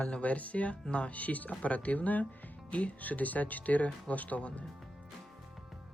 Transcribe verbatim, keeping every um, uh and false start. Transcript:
Версія на шість оперативної і шістдесят чотири влаштованої.